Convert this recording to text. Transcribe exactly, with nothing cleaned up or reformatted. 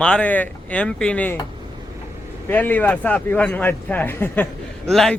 મારે એમપીની પહેલી વાર ચા પીવાનું આજ થાય લાઈફ.